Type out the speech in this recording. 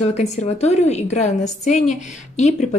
Консерваторию, играю на сцене и преподаю.